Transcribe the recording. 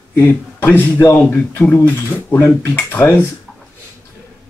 Et président du Toulouse Olympique 13.